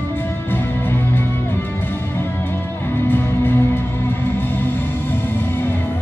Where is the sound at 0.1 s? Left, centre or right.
Left.